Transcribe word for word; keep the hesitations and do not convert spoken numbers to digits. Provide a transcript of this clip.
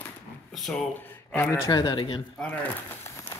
So on our, Let me try that again. On our.